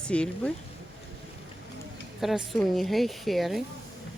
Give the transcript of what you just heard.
Сільби, красуні гейхери.